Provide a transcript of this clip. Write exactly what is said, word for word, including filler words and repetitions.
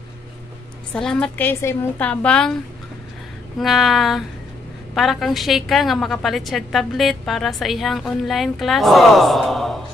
Salamat kayo sa imong tabang nga para kang Sheikah nga makapalit siya tablet para sa iyang online classes.